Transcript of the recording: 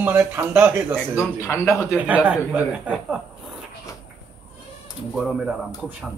মানে ঠান্ডা হয়ে যাচ্ছে, একদম ঠান্ডা হতে যাচ্ছে ভিতরে। গরমের আরাম, খুব শান্তি।